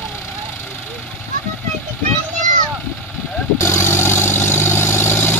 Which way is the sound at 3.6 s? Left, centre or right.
Left.